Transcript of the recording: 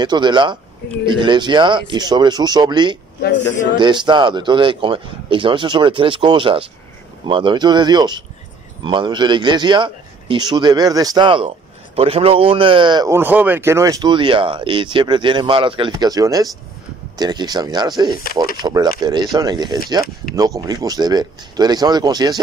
De la Iglesia y sobre sus obligaciones de Estado. Entonces, examinarse sobre tres cosas: mandamientos de Dios, mandamientos de la Iglesia y su deber de Estado. Por ejemplo, un joven que no estudia y siempre tiene malas calificaciones, tiene que examinarse sobre la pereza o negligencia, no cumplir con su deber. Entonces, el examen de conciencia.